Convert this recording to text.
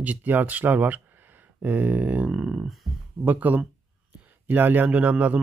Ciddi artışlar var. Bakalım ilerleyen dönemlerde.